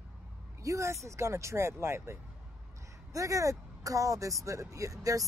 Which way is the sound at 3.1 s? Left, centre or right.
Right.